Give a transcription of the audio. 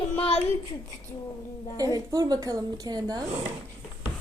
Mavi küp diyorum ben. Evet, vur bakalım bir kere daha.